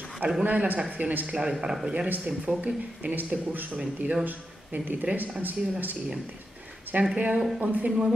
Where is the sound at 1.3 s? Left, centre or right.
Centre.